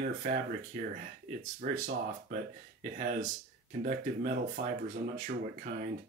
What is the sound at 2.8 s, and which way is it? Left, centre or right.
Speech, right.